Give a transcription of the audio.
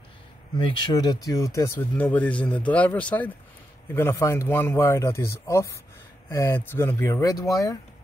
Make sure that you test with nobody's in the driver's side. You're gonna find one wire that is off. It's gonna be a red wire.